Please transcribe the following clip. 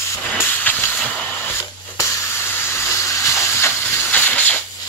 (no speech)